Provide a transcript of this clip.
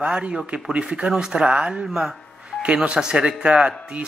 Que purifica nuestra alma, que nos acerca a ti,